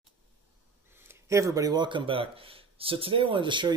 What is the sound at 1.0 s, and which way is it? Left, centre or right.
Speech, right.